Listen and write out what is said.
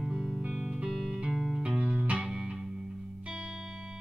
(no speech)